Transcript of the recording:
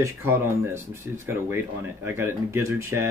Fish caught on this. Let me see, it's got a weight on it. I got it in the gizzard shad.